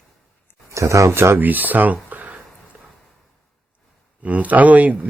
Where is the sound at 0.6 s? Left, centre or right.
Right.